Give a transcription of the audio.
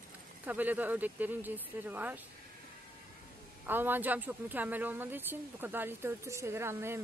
Tabelada ördeklerin cinsleri var. Almancam çok mükemmel olmadığı için bu kadar literatür şeyleri anlayamıyorum.